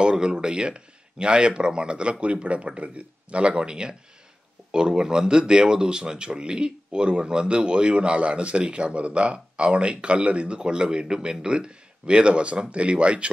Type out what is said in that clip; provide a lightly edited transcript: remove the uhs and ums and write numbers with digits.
அவர்களுடைய நியாயப்பிரமாணத்தில் குறிப்பிடப்பட்டிருக்கு. நல்லா கவனிங்க. ஒருவன் வந்து தேவதூஷணம் சொல்லி ஒருவன் வந்து ஓய்வு நாளை அனுசரிக்காமல் இருந்தால் அவனை கல்லறிந்து கொள்ள வேண்டும் என்று வேதவசனம் தெளிவாய்.